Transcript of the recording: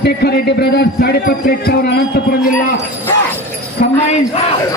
Shekhar Reddy brothers, Tadipatri town, Anantapuram జిల్లా combine.